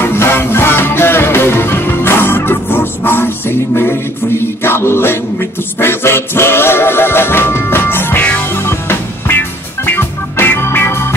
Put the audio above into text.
Hunger. Hard to force my symmetry, got limit to space.